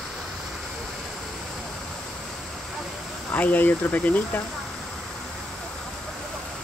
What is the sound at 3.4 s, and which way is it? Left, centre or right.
Speech, left.